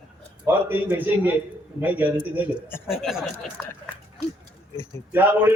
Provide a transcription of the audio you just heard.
और कहीं भेजेंगे तो मैं गारंटी नहीं लेता. त्यामुळे.